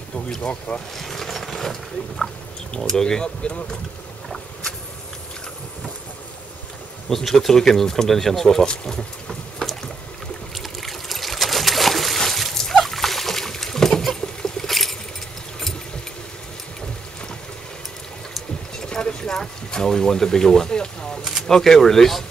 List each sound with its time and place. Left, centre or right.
0.5 s speech: left
0.9 s speech: centre
7.1 s speech: centre
8.6 s boat: centre
10.5 s trickle: centre
12.2 s splash: centre
14.2 s boat: centre
14.7 s a sound: centre
18.9 s clip-clop: centre
19.7 s speech: centre